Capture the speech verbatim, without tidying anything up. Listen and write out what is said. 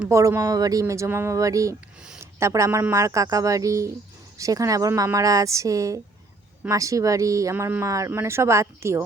বড় মামা বাড়ি, মেজো মামা বাড়ি, তারপর আমার মার কাকা বাড়ি, সেখানে আবার মামারা আছে, মাসি বাড়ি আমার মার, মানে সব আত্মীয়।